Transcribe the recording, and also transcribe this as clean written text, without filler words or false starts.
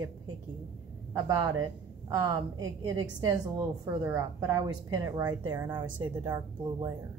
Picky about it. It extends a little further up, but I always pin it right there, and I always say the dark blue layer.